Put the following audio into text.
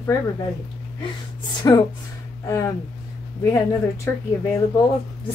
For everybody. So we had another turkey available.